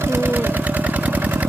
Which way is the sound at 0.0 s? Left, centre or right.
Right.